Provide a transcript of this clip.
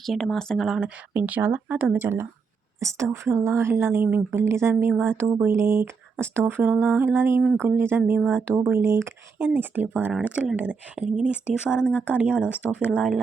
മാസങ്ങളാണ്. അപ്പോൾ ഇൻഷാ അല്ലാഹ് അതൊന്ന് ചൊല്ലാം. അസ്തഗ്ഫിറുല്ലാഹിൽ അലീം മിൻ കുല്ലി ദംബിൻ വഅതൂബു ഇലൈക്, അസ്തഗ്ഫിറുല്ലാഹിൽ അലീം മിൻ കുല്ലി ദംബിൻ വഅതൂബു ഇലൈക് എന്ന ഇസ്തിഗ്ഫാറാണ് ചൊല്ലേണ്ടത്. അല്ലെങ്കിൽ ഇസ്തിഗ്ഫാർ നിങ്ങൾക്കറിയാമല്ലോ, അസ്തഗ്ഫിറുല്ലാഹിൽ.